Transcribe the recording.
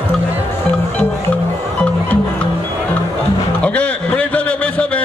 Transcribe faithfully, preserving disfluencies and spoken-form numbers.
ဟုတ်ကဲ့ပရိသတ်နဲ့မိတ်ဆက်မယ်။